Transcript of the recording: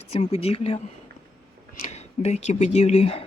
Цим будівлям. Деякі будівлі.